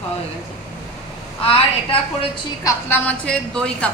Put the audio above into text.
খাওয়া হয়ে গেছে। আর এটা করেছি কাতলা মাছের দই কাতলা।